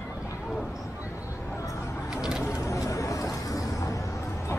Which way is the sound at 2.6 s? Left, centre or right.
Left.